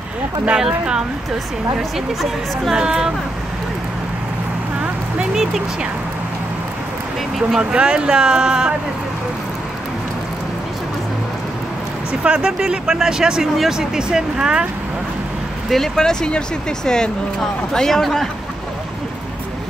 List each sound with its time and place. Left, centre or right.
0.6 s speech: centre
2.7 s speech: centre
5.3 s speech: centre
7.7 s speech: centre
12.2 s speech: right
15.7 s speech: centre